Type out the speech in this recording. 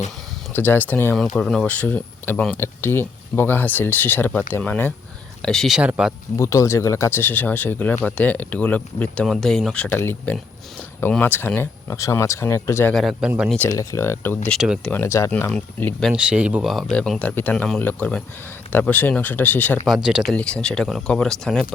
তো যা স্থানে এমন করবেন অবশ্যই। এবং একটি বগা হাসিল সীসার পাতে, মানে সীসার পাত, বোতল যেগুলো কাঁচের সীসা হয় সেইগুলোর পাতে একটি গোলক বৃত্তের মধ্যে এই নকশাটা লিখবেন এবং মাঝখানে নকশার মাঝখানে একটু জায়গা রাখবেন বা নিচে লিখলেও একটা উদ্দিষ্ট ব্যক্তি, মানে যার নাম লিখবেন সেই বুবা হবে এবং তার পিতার নাম উল্লেখ করবেন। তারপর সেই নকশাটা সীসার পাত যেটাতে লিখছেন সেটা কোনো কবরস্থানে।